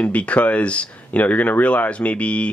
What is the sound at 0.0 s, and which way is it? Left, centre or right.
Speech, left.